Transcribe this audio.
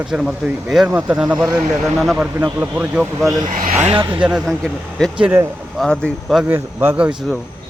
ರಕ್ಷಣೆ ಮತ್ತು ಏರ್ ಮತ್ತು ನನ್ನ ಬರಲ್ಲ ನನ್ನ ಬರ್ಪಿನಕುಲ ಪೂರ ಜೋಕು ಬಾಲೆಲು ಆಯ್ನಾತ ಜನಸಂಖ್ಯೆ ಹೆಚ್ಚಿನ ಅದು ಭಾಗವಹಿಸಿದರು.